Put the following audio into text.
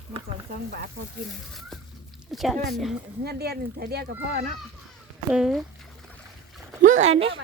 มาสอน 2 บาทพอกิน เงินเดือนหนึ่งเทื่อเดียวก็พอเนาะ เออ มื้ออันนี้